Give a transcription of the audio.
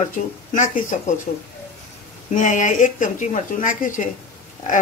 મરચું નાખી શકો છો. મેં અહીંયા 1 ચમચી મરચું નાખ્યું છે.